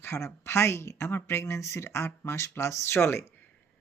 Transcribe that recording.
খারাপ। ভাই, আমার প্রেগন্যান্সির ৮ মাস প্লাস চলে।